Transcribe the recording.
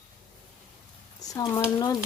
সামান্য।